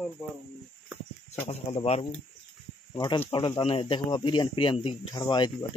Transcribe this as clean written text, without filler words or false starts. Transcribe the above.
ସକାଳ ସକାଳ ତ ବାହାରବୁ। ହୋଟେଲ ଫୋଟେଲ ତାନେ ଦେଖବା, ବିରିୟାନୀ ଫିରିୟାନୀ ଝାଡ଼ବା ଏଦି ବାଟେ।